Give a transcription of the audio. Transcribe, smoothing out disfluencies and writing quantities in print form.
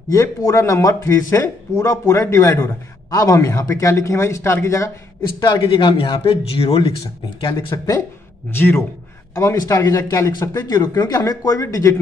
ये पूरा नंबर 3 से पूरा पूरा डिवाइड हो रहा है। अब हम यहाँ पे क्या लिखें भाई, स्टार की जगह, स्टार की जगह हम यहाँ पे 0 लिख सकते हैं। क्या लिख सकते हैं, 0। अब हम स्टार की जगह क्या लिख सकते हैं, 0, क्योंकि हमें कोई भी डिजिट।